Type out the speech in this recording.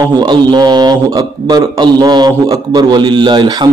Allahu Akbar, Allahu Akbar, வலில்லாஹில் ஹம்த்.